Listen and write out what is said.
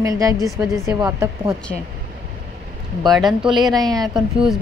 मिल जाए जिस वजह से वो आप तक पहुँचे। बर्डन तो ले रहे हैं, कंफ्यूज।